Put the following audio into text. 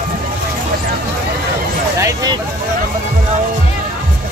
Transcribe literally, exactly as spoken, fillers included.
Right.